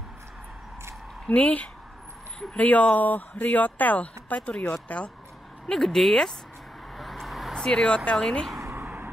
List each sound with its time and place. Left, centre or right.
1.2 s speech: left
5.7 s speech: centre
7.0 s vehicle: centre
7.6 s speech: centre
8.7 s vehicle: right